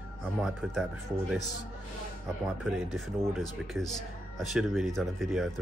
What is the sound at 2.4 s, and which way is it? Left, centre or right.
Speech, centre.